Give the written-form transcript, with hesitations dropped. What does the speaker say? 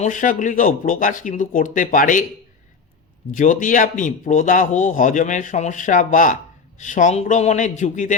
সমস্যাগুলিকেও প্রকাশ কিন্তু করতে পারে। যদি আপনি প্রদাহ, হজমের সমস্যা বা সংক্রমণের ঝুঁকিতে।